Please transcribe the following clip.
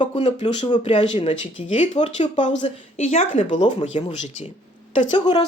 Пакунок плюшевої пряжі, наче тієї творчої паузи і як не було в моєму житті. Та цього разу.